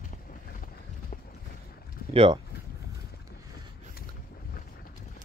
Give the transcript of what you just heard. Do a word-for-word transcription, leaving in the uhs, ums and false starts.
Ja.